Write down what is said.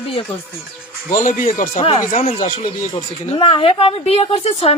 বিয়ে করছি। বলে বিয়ে করছে, আপনি কি জানেন যে আসলে বিয়ে করছে কিনা? না, হে আমি বিয়ে করছি 6।